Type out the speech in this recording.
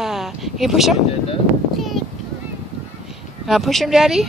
Can you push him? Push him, Daddy?